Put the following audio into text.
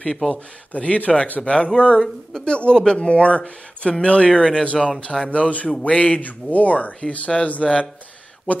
People that he talks about who are a little bit more familiar in his own time, those who wage war. He says that what